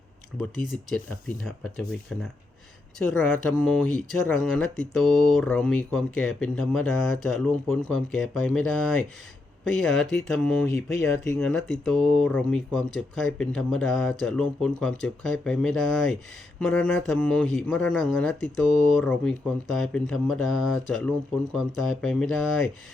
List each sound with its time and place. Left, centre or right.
0.7 s a man's voice: centre
2.1 s a man's voice: centre